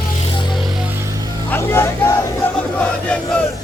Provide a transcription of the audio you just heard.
അങ്ങേക്കറിയാം അഭിവാദ്യങ്ങൾ.